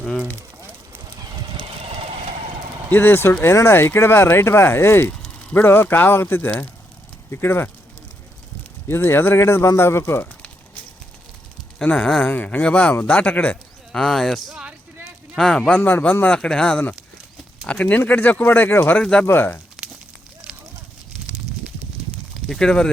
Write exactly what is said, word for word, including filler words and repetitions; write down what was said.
ಹ್ಞೂ ಇದು ಸು ಏನಣ್ಣ, ಈ ಕಡೆ ಬಾ, ರೈಟ್ ಬಾ. ಏಯ್ ಬಿಡು, ಕಾವಾಗ್ತೈತೆ. ಈ ಕಡೆ ಬಾ. ಇದು ಎದುರುಗಡೆದು ಬಂದ್ ಆಗಬೇಕು ಏನ? ಹಾಂ, ಹಂಗೆ ಹಂಗೆ ಬಾ, ದಾಟ ಆ ಕಡೆ. ಹಾಂ, ಎಸ್. ಹಾಂ, ಬಂದ್ ಮಾಡು, ಬಂದ್ ಮಾಡು ಆ ಕಡೆ. ಹಾಂ, ಅದನ್ನು ಆ ಕಡೆ ನಿನ್ನ ಕಡೆ ಜಕ್ಕು ಬೇಡ, ಈ ಕಡೆ ಹೊರಗೆ ದಬ್ಬ. ಈ ಕಡೆ ಬರ್ರಿ.